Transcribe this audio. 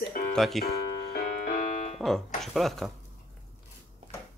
Takich. O, czekoladka.